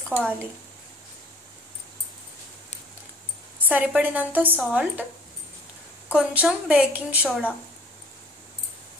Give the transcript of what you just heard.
వేసుకోవాలి. సరిపడినంత సాల్ట్, కొంచెం బేకింగ్ సోడా.